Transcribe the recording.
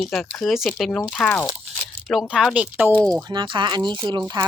นี่ก็คือสิเป็นรองเท้า รองเท้าเด็กโตนะคะ อันนี้คือรองเท้า